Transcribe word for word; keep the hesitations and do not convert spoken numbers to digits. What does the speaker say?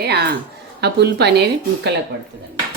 ఆ పులుపు అనేది ముక్కలకు పడుతుంది.